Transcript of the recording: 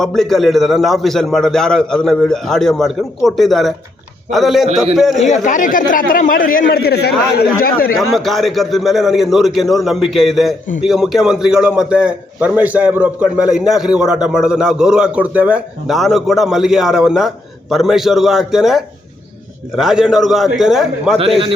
Public ಅಲ್ಲಿ ಹೇಳಿದ್ದಾರೆ, ನನ್ನ ಆಫೀಸಲ್ಲಿ ಮಾಡೋದು ಯಾರೋ ಅದನ್ನ ಆಡಿಯೋ ಮಾಡ್ಕೊಂಡು ಕೊಟ್ಟಿದ್ದಾರೆ. ಅದರಲ್ಲಿ ಏನು ತಪ್ಪೇನಿದೆ? ಈಗ ಕಾರ್ಯಕರ್ತರು ಆ ಥರ ಮಾಡಿದ್ರೆ ಏನ್ ಮಾಡ್ತೀರಾ ಸರ್? ನಿಮ್ ಜವಾಬ್ದಾರಿ. ನಮ್ಮ ಕಾರ್ಯಕರ್ತರ ಮೇಲೆ ನನಗೆ 100ಕ್ಕೆ 100 ನಂಬಿಕೆ ಇದೆ. ಈಗ ಮುಖ್ಯಮಂತ್ರಿಗಳು ಮತ್ತೆ ಪರಮೇಶ್ ಸಾಹೇಬರು ಒಪ್ಕೊಂಡ ಮೇಲೆ ಇನ್ಯಾಕ್ರಿ ಹೋರಾಟ ಮಾಡೋದು? ನಾವು ಗೌರವ ಕೊಡ್ತೇವೆ. ನಾನು ಕೂಡ ಮಲ್ಲಿಗೆ ಹಾರವನ್ನ ಪರಮೇಶ್ವರ್ಗೂ ಹಾಕ್ತೇನೆ, ರಾಜಣ್ಣವ್ರಿಗೂ ಹಾಕ್ತೇನೆ, ಮತ್ತೆ.